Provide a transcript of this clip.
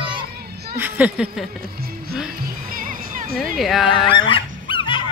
There they are.